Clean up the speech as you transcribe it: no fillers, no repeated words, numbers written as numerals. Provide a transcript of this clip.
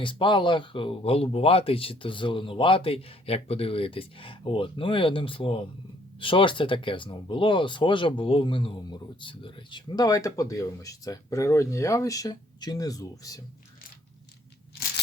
Спалах, голубуватий чи то зеленуватий, як подивитись. От. Ну і одним словом, що ж це таке знову було? Схоже було в минулому році, до речі. Ну, давайте подивимося, чи це природнє явище чи не зовсім.